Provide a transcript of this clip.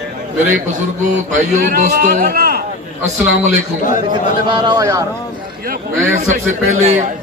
मेरे बुजुर्गों, भाइयों, दोस्तों, अस्सलाम वालेकुम। मैं सबसे पहले।